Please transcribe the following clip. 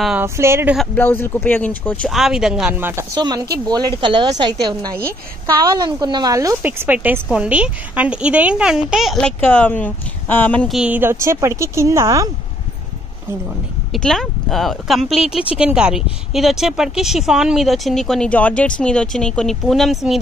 Flared బ్లౌజులకు ఉపయోగించుకోవచ్చు, ఆ విధంగా అన్నమాట. సో మనకి బోలెడ్ కలర్స్ అయితే ఉన్నాయి. కావాలనుకున్న వాళ్ళు పిక్స్ పెట్టేసుకోండి. అండ్ ఇదేంటంటే లైక్ మనకి ఇది వచ్చేప్పటికి కింద ఇదిగోండి ఇట్లా completely chicken curry. ఇది వచ్చేప్పటికి షిఫాన్ మీద వచ్చింది, కొన్ని జార్జెట్స్ మీద వచ్చినాయి, కొన్ని పూనమ్స్ మీద.